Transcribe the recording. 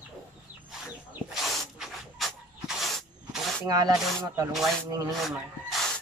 Tingala doon mo talungay ning man.